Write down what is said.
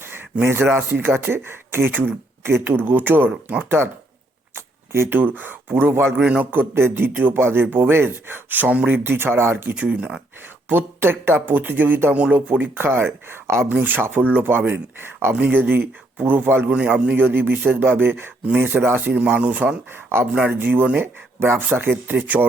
মেষ রাশির কাছে কেতুর গোচর অর্থাৎ কেতুর পূর্ব ফাল্গুনী নক্ষত্রের দ্বিতীয় পাদের প্রবেশ সমৃদ্ধি ছাড়া আর কিছুই নয়। প্রত্যেকটা প্রতিযোগিতামূলক পরীক্ষায় আপনি সাফল্য পাবেন। আপনি যদি পূর্ব ফাল্গুনী, আপনি যদি বিশেষভাবে মেষ রাশির মানুষ হন, আপনার জীবনে ব্যবসা ক্ষেত্রে।